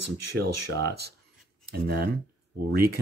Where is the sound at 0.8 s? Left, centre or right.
Right.